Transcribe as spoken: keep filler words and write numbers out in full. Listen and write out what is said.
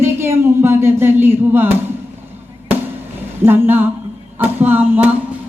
ವೇದಿಕೆಯ ಮುಂಭಾಗದಲ್ಲಿರುವ ನನ್ನ ಅಪ್ಪ, ಅಮ್ಮ.